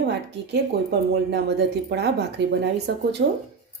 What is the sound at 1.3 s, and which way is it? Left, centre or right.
A woman's voice, right.